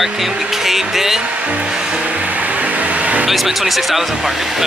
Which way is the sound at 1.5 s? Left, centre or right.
Right.